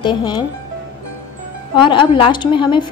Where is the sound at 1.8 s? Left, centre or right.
Centre.